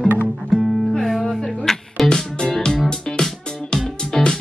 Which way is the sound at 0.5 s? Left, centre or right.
Centre.